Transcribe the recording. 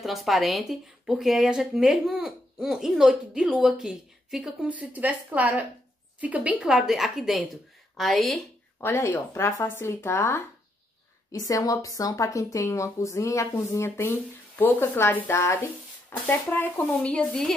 Transparente, porque aí a gente mesmo em noite de lua aqui, fica como se tivesse clara, fica bem claro aqui dentro. Aí, olha aí, ó, pra facilitar, isso é uma opção para quem tem uma cozinha e a cozinha tem pouca claridade, até para economia de